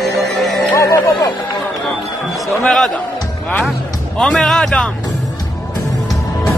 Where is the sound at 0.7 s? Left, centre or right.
Left.